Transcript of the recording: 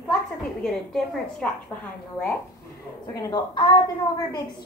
Flex our feet, we get a different stretch behind the leg. So we're gonna go up and over, big